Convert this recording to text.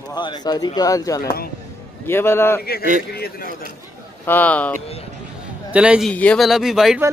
सारी क्या हाल चाल है? ये वाला हाँ चलें जी, ये वाला भी वाइट वाला।